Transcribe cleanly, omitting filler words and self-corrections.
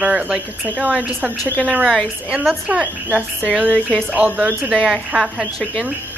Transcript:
Like, it's like, oh, I just have chicken and rice, and that's not necessarily the case, although today I have had chicken.